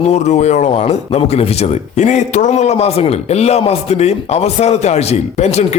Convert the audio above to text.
രൂപയോളമാണ് നമുക്ക് ലഭിച്ചത്. ഇനി തുടർന്നുള്ള മാസങ്ങളിൽ എല്ലാ മാസത്തിന്റെയും അവസാനത്തെ ആഴ്ചയിൽ പെൻഷൻ.